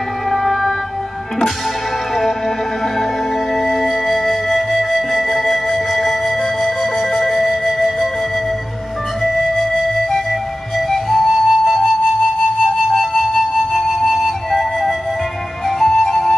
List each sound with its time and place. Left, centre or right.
0.3 s music: centre
3.5 s music: centre
9.2 s music: centre
10.9 s flute: centre
12.4 s music: centre
13.2 s flute: centre
15.8 s music: centre